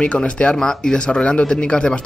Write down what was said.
Con este arma y desarrollando técnicas de bastante.